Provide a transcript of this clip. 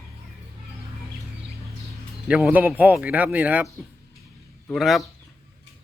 เดี๋ยวผมต้องมาพอกอีกนะครับนี่นะครับ ดูนะครับ